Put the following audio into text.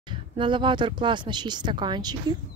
Наливатор клас на 6 стаканчиків.